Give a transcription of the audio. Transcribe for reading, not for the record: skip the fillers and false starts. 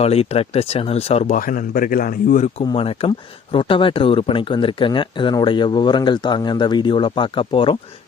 Tractor channel சார்பாக நண்பர்கள் அனைவருக்கும் வணக்கம். ரொட்டவேட்டர் விற்பனைக்கு வந்திருக்கேங்க. இதனுடைய விவரங்கள் தாங்க இந்த வீடியோவில் பார்க்க போகிறோம்.